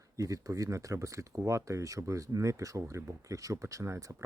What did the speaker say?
І відповідно треба слідкувати, щоб не пішов грибок. Якщо починається